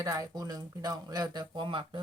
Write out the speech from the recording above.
ได้คู่หนึ่งพี่น้องแล้วแต่ความมักเด้อ